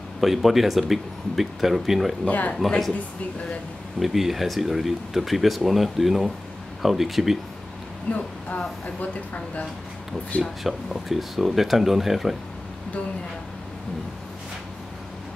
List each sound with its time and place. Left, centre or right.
0.2 s speech: centre
2.2 s speech: left
4.0 s speech: centre
8.1 s speech: left
10.4 s speech: centre